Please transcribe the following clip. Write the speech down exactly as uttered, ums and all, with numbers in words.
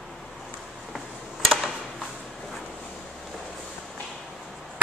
(no speech)